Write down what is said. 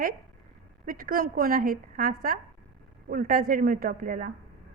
आहेत? व्युत्क्रम कोन आहेत. हा असा उलटा झेड मिळतो आपल्याला.